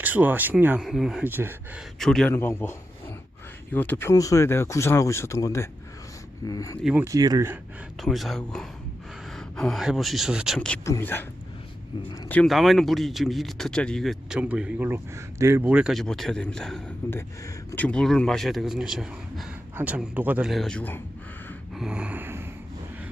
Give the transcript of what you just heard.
식수와 식량 이제 조리하는 방법, 이것도 평소에 내가 구상하고 있었던 건데 이번 기회를 통해서 하고 해볼 수 있어서 참 기쁩니다. 지금 남아있는 물이 지금 2리터짜리 이게 전부예요. 이걸로 내일 모레까지 버텨야 됩니다. 근데 지금 물을 마셔야 되거든요. 저 한참 노가다를 해가지고.